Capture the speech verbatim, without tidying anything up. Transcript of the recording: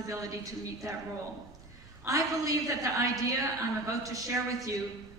Ability to meet that role. I believe that the idea I'm about to share with you